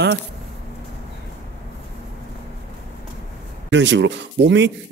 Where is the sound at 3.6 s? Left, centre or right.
Right.